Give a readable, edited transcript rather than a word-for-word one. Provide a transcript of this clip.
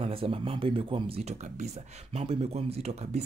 Anasema mambo imekuwa mzito kabisa, mambo imekuwa mzito kabisa.